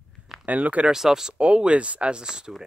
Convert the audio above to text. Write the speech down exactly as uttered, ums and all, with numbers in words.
And look at ourselves always as a student.